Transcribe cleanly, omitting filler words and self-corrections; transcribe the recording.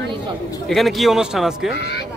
এখানে কি অনুষ্ঠান আজকে?